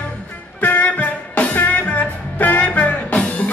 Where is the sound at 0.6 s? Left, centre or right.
Left.